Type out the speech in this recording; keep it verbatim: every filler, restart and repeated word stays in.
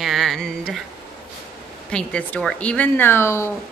And paint this door, even though